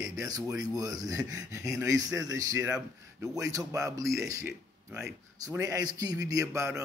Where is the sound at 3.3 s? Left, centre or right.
Centre.